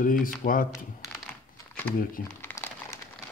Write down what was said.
3, 4. Deixa eu ver aqui.